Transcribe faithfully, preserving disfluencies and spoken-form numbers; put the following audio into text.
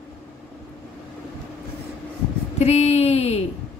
Three.